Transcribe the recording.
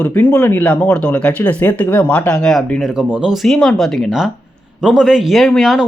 ஒரு பின்புலன் இல்லாமல் ஒருத்தவங்களை கட்சியில் சேர்த்துக்கவே மாட்டாங்க அப்படின்னு இருக்கும்போதும் சீமான் பார்த்தீங்கன்னா ரொம்பவே ஏழ்மையான.